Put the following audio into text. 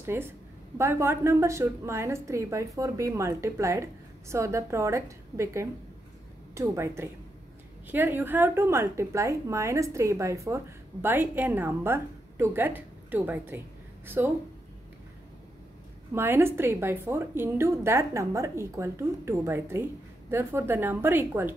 Is by what number should minus 3 by 4 be multiplied so the product became 2 by 3? Here you have to multiply minus 3 by 4 by a number to get 2 by 3. So minus 3 by 4 into that number equal to 2 by 3. Therefore the number equal